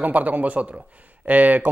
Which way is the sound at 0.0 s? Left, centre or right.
Right.